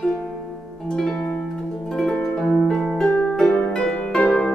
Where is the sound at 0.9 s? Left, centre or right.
Centre.